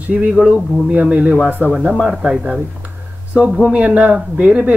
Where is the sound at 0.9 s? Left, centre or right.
Right.